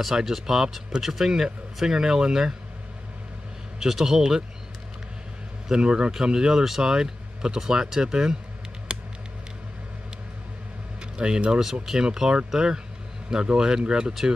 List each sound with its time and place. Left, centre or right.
0.2 s speech: centre
3.8 s speech: centre
5.7 s speech: right
8.9 s a sound: right
11.1 s speech: right